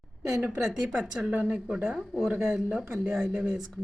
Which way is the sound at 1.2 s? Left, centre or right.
Right.